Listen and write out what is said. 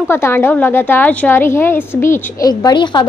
का तांडव लगातार जारी है। इस बीच एक बड़ी खबर।